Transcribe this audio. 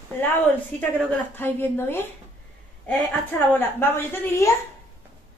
La bolsita creo que la estáis viendo bien. Es hasta la bola. Vamos, yo te diría.